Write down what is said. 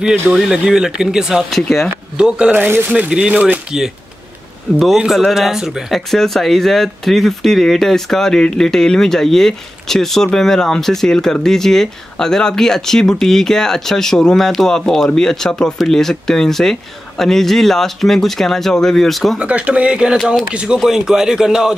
ये डोरी लगी हुई लटकन के साथ। ठीक है। दो कलर आएंगे इसमें, ग्रीन और एक ये। दो कलर हैं, एक्सेल साइज है, 350 रेट है इसका। रिटेल में जाइए 600 रुपये में आराम से सेल कर दीजिए। अगर आपकी अच्छी बुटीक है, अच्छा शोरूम है, तो आप और भी अच्छा प्रॉफिट ले सकते हो इनसे। अनिल जी, लास्ट में कुछ कहना चाहोगे व्यूअर्स को? मैं कस्टमर यही कहना चाहूँगा, किसी को कोई इंक्वायरी करना हो।